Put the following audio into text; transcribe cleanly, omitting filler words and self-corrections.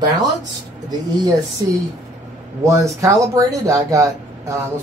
Balanced. The ESC was calibrated. I got, let's